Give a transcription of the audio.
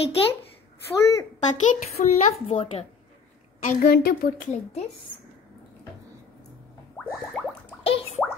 Taken full bucket full of water. I'm going to put like this.